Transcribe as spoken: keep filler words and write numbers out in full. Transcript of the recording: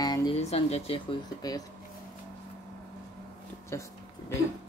And this is Sanjay who is the best. Just wait.